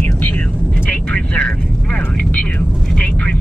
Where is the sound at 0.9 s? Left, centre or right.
Left.